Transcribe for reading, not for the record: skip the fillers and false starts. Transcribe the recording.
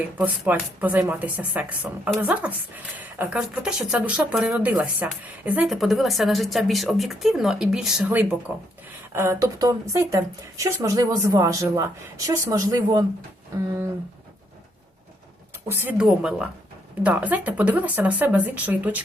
Поспати, позайматися сексом. Але зараз кажуть про те, що ця душа переродилася і, знаєте, подивилася на життя більш об'єктивно і більш глибоко. Тобто, знаєте, щось, можливо, зважила, щось, можливо, усвідомила. Да, знаєте, подивилася на себе з іншої точки.